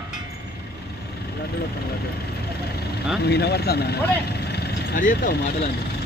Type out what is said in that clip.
వినపడుతుందా? అది చేస్తావు మాటలు.